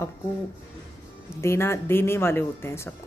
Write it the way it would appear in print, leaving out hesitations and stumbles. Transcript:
आपको देने वाले होते हैं सबको।